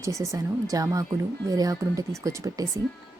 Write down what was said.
చేసేసాను. జామ ఆకులు, వేరే ఆకులు ఉంటే తీసుకొచ్చి పెట్టేసి.